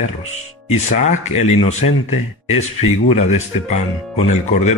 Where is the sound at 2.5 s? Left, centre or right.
Left.